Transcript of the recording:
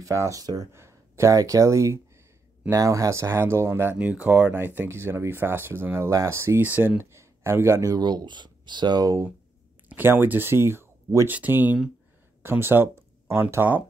Faster. Kiagelli now has a handle on that new card, and I think he's going to be faster than the last season. And we got new rules. So can't wait to see which team comes up on top.